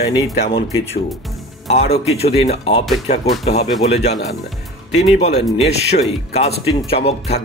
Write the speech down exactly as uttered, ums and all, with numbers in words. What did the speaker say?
যায়নি তেমন কিছু, আরও কিছুদিন অপেক্ষা করতে হবে বলে জানান। তিনি বলেন, নিশ্চয়ই কাস্টিং চমক থাকবে।